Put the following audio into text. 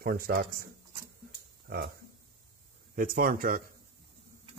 Corn stalks. It's farm truck.